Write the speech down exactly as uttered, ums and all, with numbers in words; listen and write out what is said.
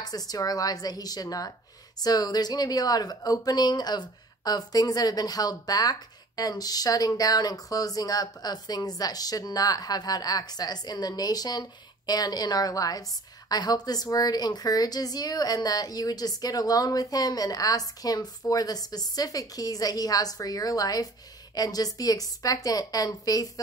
Access to our lives that he should not. So there's gonna be a lot of opening of, of things that have been held back and shutting down and closing up of things that should not have had access in the nation and in our lives. I hope this word encourages you and that you would just get alone with him and ask him for the specific keys that he has for your life, and just be expectant and faithful.